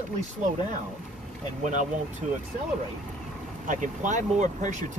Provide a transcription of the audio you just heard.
Slow down, and when I want to accelerate, I can apply more pressure to